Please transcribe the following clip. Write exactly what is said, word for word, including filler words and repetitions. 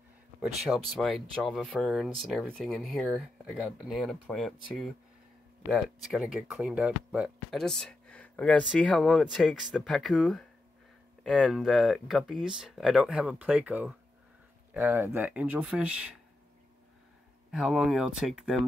which helps my Java ferns and everything in here. I got a banana plant too that's gonna get cleaned up, but I just, I'm gonna see how long it takes the pacu and the guppies. I don't have a pleco. Uh, the angelfish, how long it'll take them.